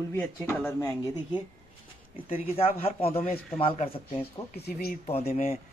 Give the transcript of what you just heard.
फूल भी अच्छे कलर में आएंगे। देखिए इस तरीके से आप हर पौधों में इस्तेमाल कर सकते हैं इसको, किसी भी पौधे में।